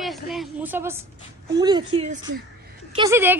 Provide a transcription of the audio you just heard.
इसने मूसा बस उंगली रखी है इसने, कैसे देख।